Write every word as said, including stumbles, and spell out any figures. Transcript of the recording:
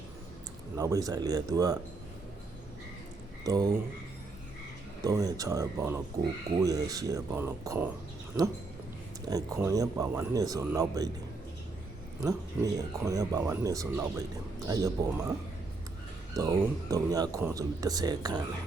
နောက်ပိတ်ဆိုင်လေးကသူကသုံး သုံးရဲ့ခြောက်ရဲ့ပေါင်းတော့ကိုး ကိုးရဲ့ရှစ်ရဲ့ပေါင်းတော့ခွန်နော်အဲခွန်ရဲ့ပါဝါနှစ်ဆိုနောက်ပိတ်တယ်နော်နှစ်ရဲ့ခွန်ရဲ့ပါဝါနှစ်ဆိုနောက်ပိတ်တယ်အဲ့ရပေါ်မှာသုံး သုညခွန်ဆိုပြီးသုံးဆယ်ခန့်တယ်။